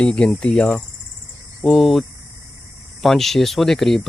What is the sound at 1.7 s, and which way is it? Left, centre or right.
Speech, centre.